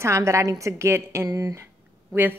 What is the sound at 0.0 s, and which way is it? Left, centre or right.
A woman's voice, right.